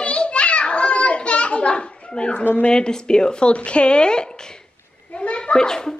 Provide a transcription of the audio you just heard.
Lee's mum made this beautiful cake, which